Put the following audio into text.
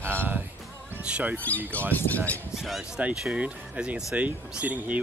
show for you guys today. So stay tuned. As you can see, I'm sitting here.